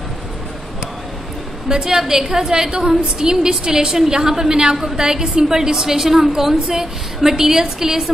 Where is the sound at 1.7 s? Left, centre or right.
Centre.